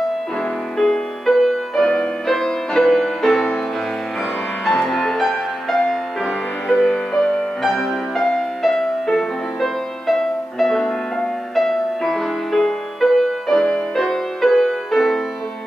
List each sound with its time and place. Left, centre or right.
0.7 s music: centre
4.6 s music: centre
13.6 s music: left
13.9 s music: centre